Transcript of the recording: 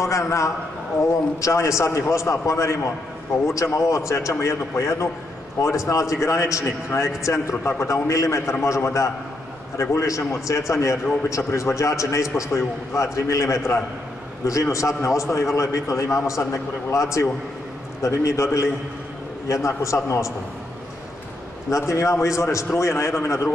Toga na ovom čavanje satnih osnova pomerimo, povučemo ovo, odsečemo jednu po jednu. Ovde se nalazi graničnik na ekscentru, tako da u milimetar možemo da regulišemo odsecanje, jer obično proizvođači ne ispoštuju 2-3 mm dužinu satne osnove i vrlo je bitno da imamo sad neku regulaciju da bi mi dobili jednaku satnu osnovu. Zatim imamo izvore struje na jednom i na drugom.